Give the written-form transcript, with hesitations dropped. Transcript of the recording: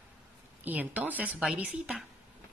Y entonces va y visita.